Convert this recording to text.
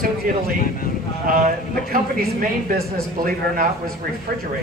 Italy. The company's main business, believe it or not, was refrigeration.